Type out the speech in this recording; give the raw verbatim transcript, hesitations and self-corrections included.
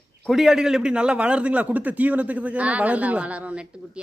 கொடியாடுகள் எப்படி நல்லா வளருதுங்களா? கொடுத்த தீவனத்துக்கு தக்கன வளருதுங்களா? வளரும், நெட்டு குட்டி.